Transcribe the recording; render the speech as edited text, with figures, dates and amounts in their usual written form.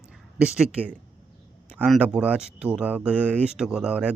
District ఏది? అనంతపుర, Chittoor, east Godavari.